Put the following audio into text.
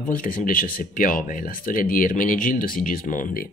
A volte è semplice se piove, la storia di Ermenegildo Sigismondi.